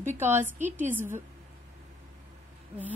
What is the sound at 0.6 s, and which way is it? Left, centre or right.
Speech, right.